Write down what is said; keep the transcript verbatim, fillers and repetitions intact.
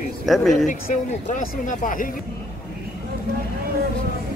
É mesmo. Tem que ser um no braço, um na barriga.